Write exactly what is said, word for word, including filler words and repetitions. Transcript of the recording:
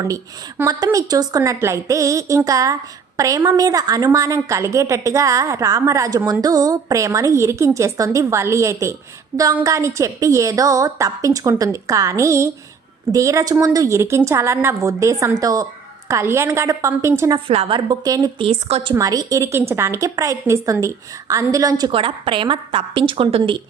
మొత్తం మీరు చూసుకున్నట్లయితే ఇంకా ప్రేమ మీద అనుమానం కలిగేటట్టుగా రామరాజు ముందు ప్రేమను ఇరికించేస్తుంది వల్లి అయితే. దొంగ అని చెప్పి ఏదో తప్పించుకుంటుంది. కానీ ధీరజ్ ముందు ఇరికించాలన్న ఉద్దేశంతో కళ్యాణ్ గారు పంపించిన ఫ్లవర్ బుకేని తీసుకొచ్చి మరీ ఇరికించడానికి ప్రయత్నిస్తుంది. అందులోంచి కూడా ప్రేమ తప్పించుకుంటుంది.